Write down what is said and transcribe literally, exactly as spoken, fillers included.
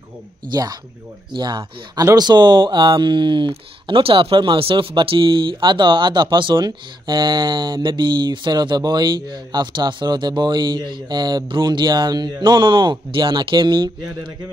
Home. Yeah. To be honest. Yeah. And also, um, not I proud myself, but the other other person, uh, maybe Pharaoh the Boy, Yeah, yeah. after Pharaoh the Boy, Yeah, yeah. Uh, Burundian. Yeah, No, no, no, Diana Kemi. Yeah, Diana Kemi.